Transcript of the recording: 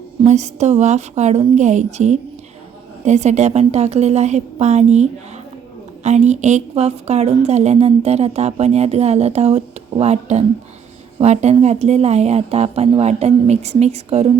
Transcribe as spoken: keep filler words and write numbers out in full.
मस्त वाफ काढून घ्यायची. त्यासाठी आपण टाकलेलं आहे पाणी आणि एक वाफ काढून झाल्यानंतर आता आपण यात घालत आहोत वाटण. वाटण घातलेलं आहे. आता आपण वाटण मिक्स मिक्स करून.